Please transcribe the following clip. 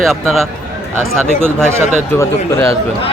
আপনারা সাদিকুল ভাইয়ের সাথে যোগাযোগ করে আসবেন।